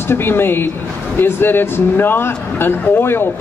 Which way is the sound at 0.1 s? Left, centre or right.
Left.